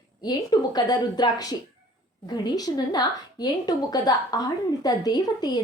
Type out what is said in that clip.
ಎಂಟು ಮುಖದ ರುದ್ರಾಕ್ಷಿ. ಗಣೇಶನನ್ನ ಎಂಟು ಮುಖದ ಆಡಳಿತ ದೇವತೆ.